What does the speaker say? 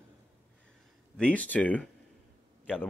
These two got the